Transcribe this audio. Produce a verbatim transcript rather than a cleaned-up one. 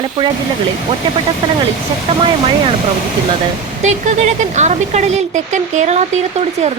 ആലപ്പുഴ ജില്ലകളിൽ ഒറ്റപ്പെട്ട സ്ഥലങ്ങളിൽ ശക്തമായ മഴയാണ് പ്രവചിക്കുന്നത്. തെക്ക് കിഴക്കൻ അറബിക്കടലിൽ തെക്കൻ കേരള തീരത്തോട് ചേർന്ന്.